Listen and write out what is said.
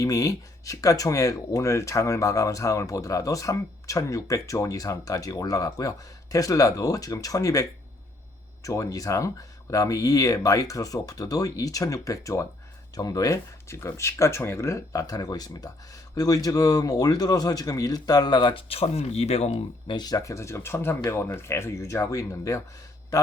이미 시가총액 오늘 장을 마감한 상황을 보더라도 3,600조 원 이상까지 올라갔고요. 테슬라도 지금 1,200조 원 이상, 그 다음에 2위의 마이크로소프트도 2,600조 원 정도의 지금 시가총액을 나타내고 있습니다. 그리고 지금 올 들어서 지금 1달러가 1,200원에 시작해서 지금 1,300원을 계속 유지하고 있는데요.